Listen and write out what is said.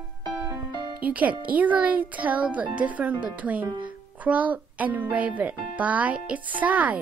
You can easily tell the difference between crow and raven by its size.